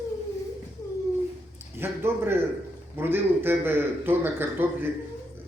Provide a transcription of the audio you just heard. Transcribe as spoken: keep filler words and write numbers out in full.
Як добре вродило в тебе тона картоплі.